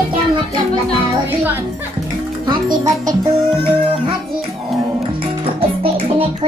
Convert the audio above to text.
क्या मतलब बताओ जी। Happy birthday to you हाजी। इस पे इतने।